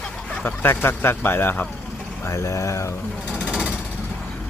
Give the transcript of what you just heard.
ตักแตกตักแตกไปแล้วครับ ไปแล้ว